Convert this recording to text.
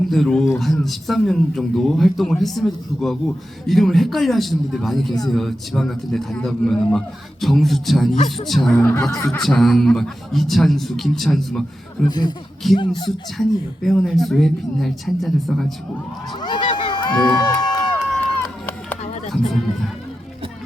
대로 한 13년 정도 활동을 했음에도 불구하고 이름을 헷갈려 하시는 분들 많이 계세요. 지방 같은 데 다니다 보면은 막 정수찬, 이수찬, 박수찬, 막 이찬수, 김찬수 막. 그런데 김수찬이에요. 빼어날 수에 빛날 찬자를 써가지고. 네, 감사합니다.